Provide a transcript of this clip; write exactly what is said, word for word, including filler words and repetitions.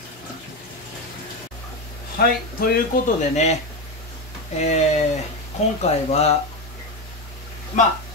はい、ということでね、えー、今回はまあ。